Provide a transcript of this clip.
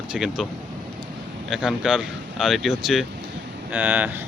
কিন্তু এখানকার। আর এটি হচ্ছে।